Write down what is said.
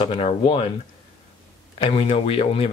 7R1, and we know we only have